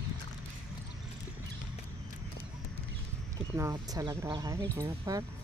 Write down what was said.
कितना अच्छा लग रहा है यहाँ पर।